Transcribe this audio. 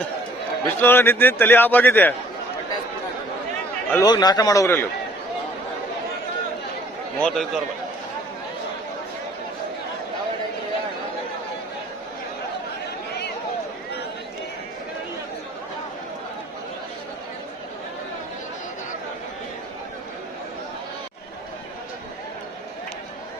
ಬಿಸಿಲು ನಿಂತು ನಿಂತು ತಲೆ ಆಫ್ ಆಗಿದೆ. ಅಲ್ಲಿ ಹೋಗಿ ನಾಷ್ಟ ಮಾಡೋಗ್ರಿ ಅಲ್ಲಿ. 35,000 ರೂಪಾಯಿ.